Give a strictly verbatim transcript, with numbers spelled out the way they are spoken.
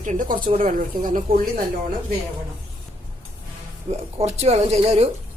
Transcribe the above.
കുറച്ചും കൂടെ വെള്ളം ഒഴിക്കും, കാരണം കൊള്ളി നല്ലോണം വേവണം. കുറച്ച് വെള്ളം കഴിഞ്ഞാൽ ഒരു.